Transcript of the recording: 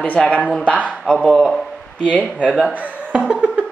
Nanti saya akan muntah apa piye ya.